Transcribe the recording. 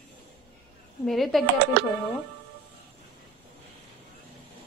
मेरे तकिया पे सोए हो?